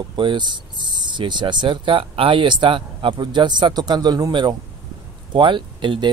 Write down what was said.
Pues si se acerca, ahí está, ya está tocando el número. ¿Cuál? El de.